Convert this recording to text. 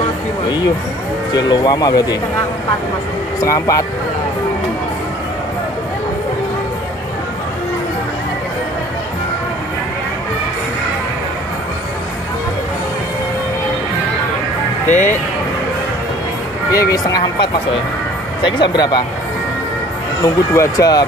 Iya, jelo lama berarti. 3:30 masuk. 3:30. Dek, piye 3:30 masuk ya? Saiki jam berapa? Nunggu 2 jam.